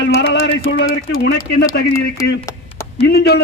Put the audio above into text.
வரலாறை சொல்வதற்கு உனக்கு என்ன தகுதி இருக்கு? இன்னும் சொல்ல.